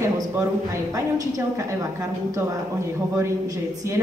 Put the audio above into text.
Zboru a jej pani učiteľka Eva Karhútová o nej hovorí, že je cieľ.